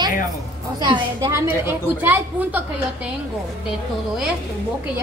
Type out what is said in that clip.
O sea, déjame escuchar el punto que yo tengo de todo esto. Vos que ya